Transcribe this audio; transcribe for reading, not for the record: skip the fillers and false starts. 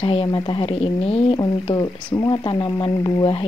Cahaya matahari ini untuk semua tanaman buah.